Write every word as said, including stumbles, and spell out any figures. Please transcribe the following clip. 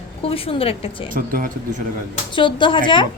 খুবই সুন্দর একটা চেন। চোদ্দ হাজার দুশো টাকা আসবে। চোদ্দ হাজার।